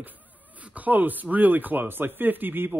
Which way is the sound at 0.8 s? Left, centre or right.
Right.